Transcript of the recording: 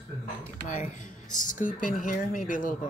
Get my scoop in here, maybe a little bit.